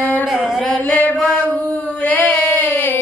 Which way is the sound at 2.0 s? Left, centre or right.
Left.